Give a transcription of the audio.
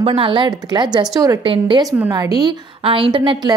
ரொம்ப நல்லா எடுத்துக்கல, ஜஸ்ட் ஒரு 10 டேஸ் முன்னாடி இன்டர்நெட்டில்.